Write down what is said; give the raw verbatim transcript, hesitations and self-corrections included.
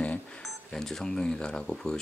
렌즈 성능이다라고 보여.